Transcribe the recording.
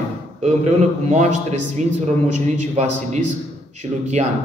Împreună cu moaștele Sfinților Mucenici Vasilisc și Luchian.